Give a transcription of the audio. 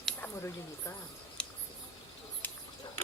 땀을 흘리니까.